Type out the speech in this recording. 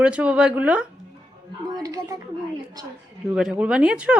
করেছো বাবা এগুলো? দুর্গা ঠাকুর বানাচ্ছি। দুর্গা ঠাকুর বানিয়েছো?